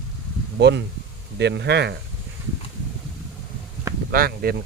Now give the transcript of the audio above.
บนเด่น5ล่างเด่น